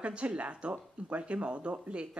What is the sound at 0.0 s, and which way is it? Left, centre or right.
Speech, right.